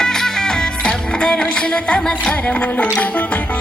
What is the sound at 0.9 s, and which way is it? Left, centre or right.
Music, centre.